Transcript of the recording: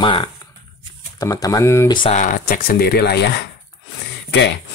Teman-teman bisa cek sendiri lah ya. Oke.